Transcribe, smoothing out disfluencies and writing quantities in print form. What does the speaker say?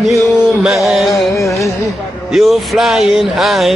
New man, you're flying high.